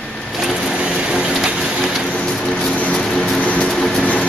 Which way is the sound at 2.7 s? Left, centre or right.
Left.